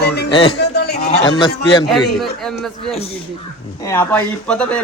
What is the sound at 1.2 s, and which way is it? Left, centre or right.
Speech, centre.